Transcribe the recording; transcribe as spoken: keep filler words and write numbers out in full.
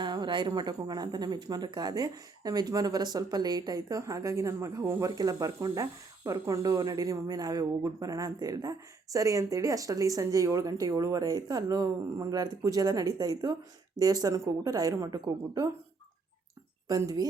ರಾಯರ ಮಠಕ್ಕೆ ಹೋಗೋಣ ಅಂತ ನಮ್ಮ ಯಜಮಾನ್ರ ಕಾದೆ. ನಮ್ಮ ಯಜಮಾನ್ರು ಬರೋ ಸ್ವಲ್ಪ ಲೇಟ್ ಆಯಿತು. ಹಾಗಾಗಿ ನನ್ನ ಮಗ ಹೋಮ್ವರ್ಕೆಲ್ಲ ಬರ್ಕೊಂಡ. ಬರ್ಕೊಂಡು ನಡೀರಿ ಮಮ್ಮಿ, ನಾವೇ ಹೋಗ್ಬಿಟ್ಟು ಬರೋಣ ಅಂತ ಹೇಳ್ದ. ಸರಿ ಅಂತೇಳಿ ಅಷ್ಟರಲ್ಲಿ ಸಂಜೆ ಏಳು ಗಂಟೆ ಏಳುವರೆ ಆಯಿತು. ಅಲ್ಲೂ ಮಂಗಳಾರತಿ ಪೂಜೆ ಎಲ್ಲ ನಡೀತಾಯಿತ್ತು. ದೇವಸ್ಥಾನಕ್ಕೆ ಹೋಗ್ಬಿಟ್ಟು ರಾಯರ ಮಠಕ್ಕೆ ಹೋಗ್ಬಿಟ್ಟು ಬಂದ್ವಿ.